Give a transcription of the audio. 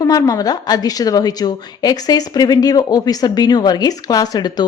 കുമാർ മമത അധ്യക്ഷത വഹിച്ചു. Excise preventive officer Binu Varghese class എടുത്തു.